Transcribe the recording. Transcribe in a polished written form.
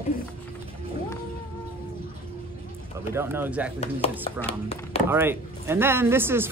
But we don't know exactly who it's from. All right, and then this is